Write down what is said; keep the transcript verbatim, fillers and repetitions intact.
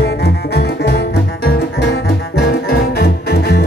(no speech)